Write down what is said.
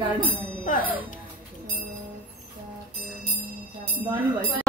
धनी भएपछि।